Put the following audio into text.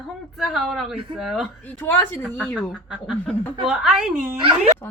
홍쯔하오라고 있어요. 이 좋아하시는 이유. 我爱你.